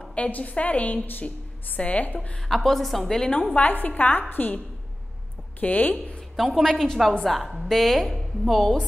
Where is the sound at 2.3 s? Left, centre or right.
Centre.